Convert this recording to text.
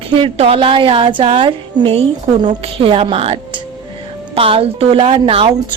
মেঘের তলায় আজ আর নেই কোনো খেয়া মাঠ, পাল তোলা নাও।